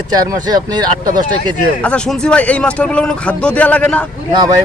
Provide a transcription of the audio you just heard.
4 মাসে আপনি 8টা 10টা কেজি হবে। আচ্ছা শুনছি ভাই এই মাছটার বলে কোনো খাদ্য দেওয়া লাগে না? না ভাই।